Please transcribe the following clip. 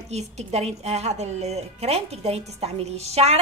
تقدرين هذا الكريم تقدرين تستعمليه الشعر.